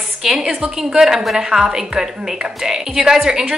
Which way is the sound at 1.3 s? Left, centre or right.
Centre.